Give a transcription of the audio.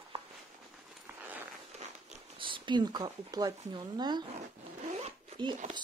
Спинка уплотненная. И в